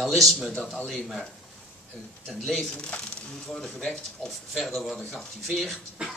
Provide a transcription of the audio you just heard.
Idealisme dat alleen maar ten leven moet worden gewekt of verder worden geactiveerd.